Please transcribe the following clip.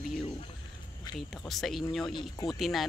View. Makita ko sa inyo, iikutin natin.